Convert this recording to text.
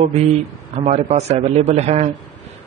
भी हमारे पास अवेलेबल हैं।